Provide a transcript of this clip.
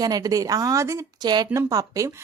ആദ്യം ചേട്ടനും പപ്പയും.